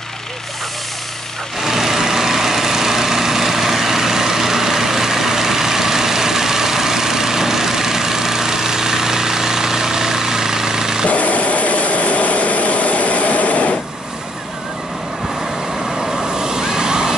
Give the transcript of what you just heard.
(no speech)